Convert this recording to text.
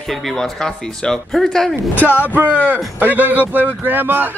KDB wants coffee, so perfect timing. Topper, are you going to go play with Grandma?